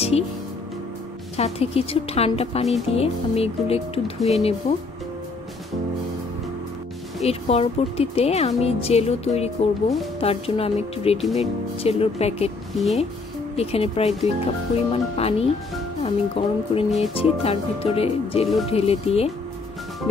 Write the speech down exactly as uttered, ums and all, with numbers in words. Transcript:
সাথে কিছু ঠান্ডা পানি দিয়ে আমি এগুলো একটু ধুয়ে নেব। এর পরবর্তীতে আমি জেলো তৈরি করব। তার জন্য আমি একটু রেডিমেড জেলোর প্যাকেট নিয়ে এখানে প্রায় দুই কাপ পরিমাণ পানি আমি গরম করে নিয়েছি। তার ভিতরে জেলো ঢেলে দিয়ে।